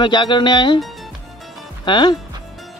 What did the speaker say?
में क्या करने आए हैं? हैं?